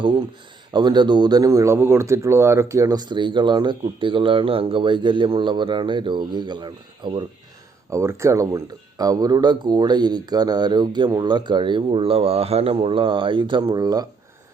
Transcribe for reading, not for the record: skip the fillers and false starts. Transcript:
അവൻ്റെ ദൂതനും ഇളവ് കൊടുത്തിട്ടുള്ളത് ആരൊക്കെയാണ്? സ്ത്രീകളാണ്, കുട്ടികളാണ്, അംഗവൈകല്യമുള്ളവരാണ്, രോഗികളാണ്. അവർക്ക് ഇളവുണ്ട്. അവരുടെ കൂടെ ഇരിക്കാൻ ആരോഗ്യമുള്ള, കഴിവുള്ള, വാഹനമുള്ള, ആയുധമുള്ള.